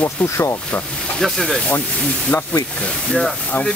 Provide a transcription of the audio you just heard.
Was too short. Yesterday. On last week. Yeah.